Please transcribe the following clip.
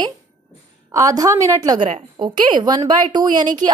आधा मिनट लग रहा है। ओके, 1/2 यानी कि।